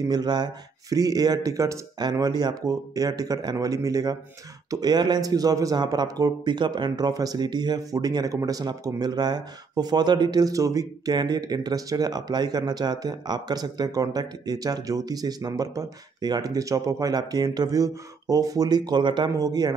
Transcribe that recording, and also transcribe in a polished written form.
मिल रहा है। Free air tickets annually, आपको air ticket annually मिलेगा। तो एयरलाइंस की जॉब है जहाँ पर आपको pickup and drop facility है, fooding and accommodation आपको मिल रहा है। वो फर्दर डिटेल्स जो भी कैंडिडेट इंटरेस्टेड है, अप्लाई करना चाहते हैं, आप कर सकते हैं कॉन्टैक्ट HR ज्योति से इस नंबर पर regarding this job profile. आपकी इंटरव्यू होपफुली कोलकाता में होगी। एंड।